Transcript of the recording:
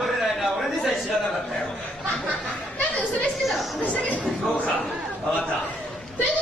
れないな、俺でさえ知らなかったよ。だってそれしてたの私だけ。そうか、わかった。という。